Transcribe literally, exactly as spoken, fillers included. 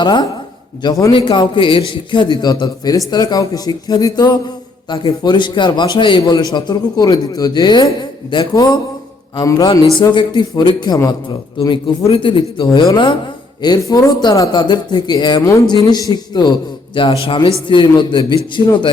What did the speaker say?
তারা যখনই কাউকে এর শিক্ষা দিত, অর্থাৎ ফেরেশতারা কাউকে শিক্ষা দিত, তাকে পরিষ্কার ভাষায় এই বলে সতর্ক করে দিত যে দেখো, আমরা নিছক একটি পরীক্ষা মাত্র, তুমি কুফরিতে লিপ্ত হইও না। এরপরও তারা তাদের থেকে এমন জিনিস শিখত যা স্বামী স্ত্রীর মধ্যে বিচ্ছিন্নতা।